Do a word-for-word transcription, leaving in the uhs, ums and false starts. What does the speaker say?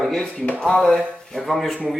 Angielskim, ale jak Wam już mówiłem,